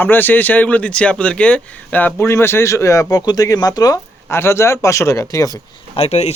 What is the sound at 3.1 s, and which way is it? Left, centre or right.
Speech, left.